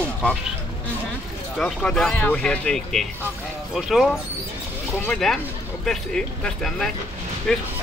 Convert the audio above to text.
Kompass. Da skal den stå helt riktig. Og så kommer den og bestemmer. Hvis